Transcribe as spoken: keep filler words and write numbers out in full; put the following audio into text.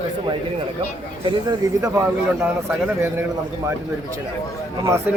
Migraine അടക്കം ശരീരത്തിന്റെ വിവിധ ഭാഗങ്ങളിലുണ്ടാകുന്ന സകല വേദനകളും നമുക്ക് മാറ്റുന്ന ഒരു മിഷനാണ്. അപ്പം മസിൽ.